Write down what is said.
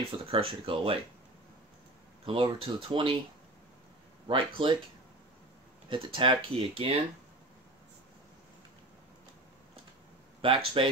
For the cursor to go away. Come over to the 20, right click, hit the tab key again, backspace.